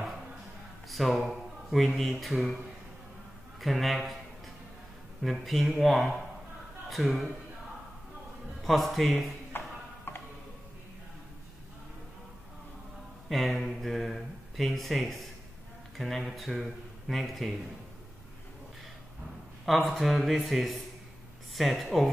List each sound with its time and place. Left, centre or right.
0.8 s a sound: centre
2.0 s speech: centre
3.6 s speech: centre
5.2 s speech: centre
8.6 s speech: centre
9.5 s a sound: left
10.1 s music: left
13.3 s speech: centre
19.9 s speech: centre